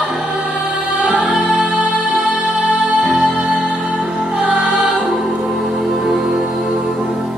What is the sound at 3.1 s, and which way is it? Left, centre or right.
Music, centre.